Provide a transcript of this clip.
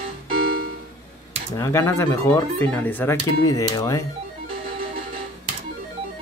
Me dan ganas de mejor finalizar aquí el video, ¿eh?